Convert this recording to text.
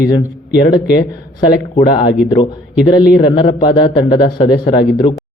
Season 2ಕ್ಕೆ select ಕೂಡ ಆಗಿದ್ರು. ಇದರಲ್ಲಿ ರನ್ನರ್ ಅಪ್ ಆದ ತಂಡದ ಸದಸ್ಯರಾಗಿದ್ದರು.